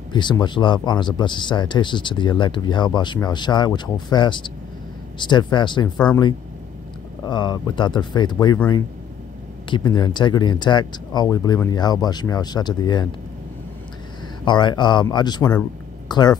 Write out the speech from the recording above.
Peace and much love, honors and blessed salutations to the elect of Yahweh Bashem Yahawashi, which hold fast, steadfastly and firmly, without their faith wavering, keeping their integrity intact, always believing in Yahweh Bashem Yahawashi to the end. All right, I just want to clarify.